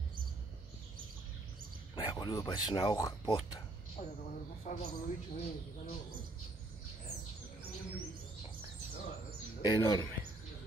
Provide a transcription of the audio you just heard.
Mirá, boludo, parece una hoja posta. Enorme.